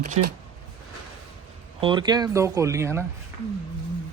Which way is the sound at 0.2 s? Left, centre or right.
Right.